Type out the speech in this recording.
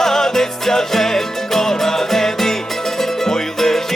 Десь тяженько ранений. Ой, лежить.